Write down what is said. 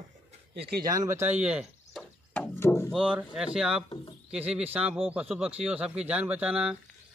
इसकी जान बचाई है। और ऐसे आप किसी भी सांप हो, पशु पक्षी हो, सबकी जान बचाना।